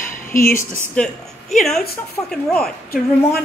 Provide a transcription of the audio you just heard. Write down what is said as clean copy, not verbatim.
He used to stir, you know, it's not fucking right to remind.